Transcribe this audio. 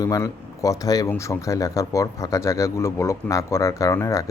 পরিমাণ কথায় এবং সংখ্যায় লেখার পর ফাঁকা জায়গাগুলো ব্লক না করার কারণে।